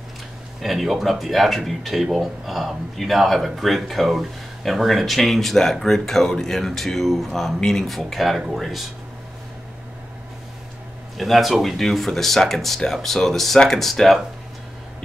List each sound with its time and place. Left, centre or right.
0.6 s speech: centre
11.1 s speech: centre